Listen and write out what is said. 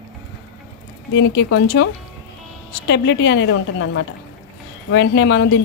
దీనికి కొంచెం స్టెబిలిటీ అనేది ఉంటుందన్నమాట. వెంటనే మనం దీన్ని